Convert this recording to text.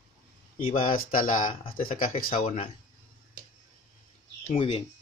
Y va hasta esta caja hexagonal. Muy bien.